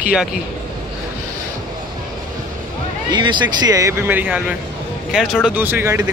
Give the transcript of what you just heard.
किया की EV6 ही है ये भी मेरे ख्याल में। खैर छोड़ो, दूसरी गाड़ी।